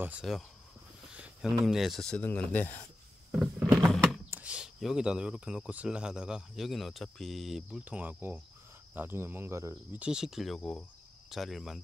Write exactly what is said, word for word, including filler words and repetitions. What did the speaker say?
왔어요. 형님네에서 쓰던 건데 여기다 이렇게 놓고 쓸라 하다가 여기는 어차피 물통하고 나중에 뭔가를 위치시키려고 자리를 만들.